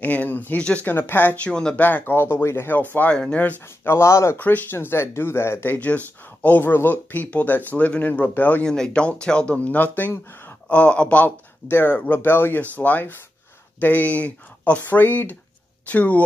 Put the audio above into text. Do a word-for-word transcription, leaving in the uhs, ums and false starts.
And he's just gonna pat you on the back all the way to hellfire. And there's a lot of Christians that do that. They just overlook people that's living in rebellion. They don't tell them nothing, uh, about their rebellious life. They afraid to